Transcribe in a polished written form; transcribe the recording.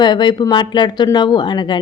వైపు మాట్లాడుతున్నావు అనగానే.